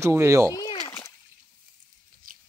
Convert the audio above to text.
Tsu li yom.